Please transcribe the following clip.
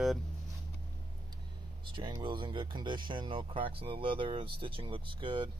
Steering wheel's in good condition, no cracks in the leather, the stitching looks good.